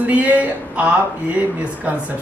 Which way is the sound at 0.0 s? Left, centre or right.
Right.